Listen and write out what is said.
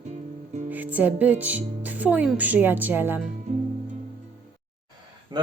Chcę być twoim przyjacielem.